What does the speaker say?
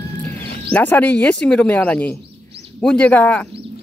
나사렛 예수님으로 명하라니 문제가.